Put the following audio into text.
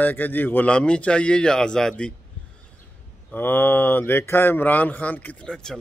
है कि जी गुलामी चाहिए या आज़ादी। हाँ, देखा इमरान खान कितना चला।